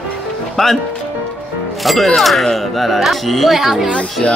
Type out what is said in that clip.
搬，答对了，再来旗鼓相。